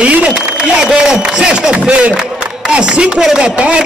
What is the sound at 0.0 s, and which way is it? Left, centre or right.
A man's voice, right.